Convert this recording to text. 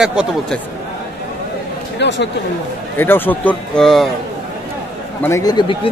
কত বলছে? এটাও 70। এটাও 70। মানে এগুলোকে বিক্রি।